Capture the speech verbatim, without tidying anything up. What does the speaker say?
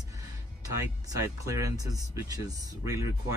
Tight side clearances, which is really required.